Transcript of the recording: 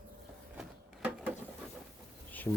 Şimdi.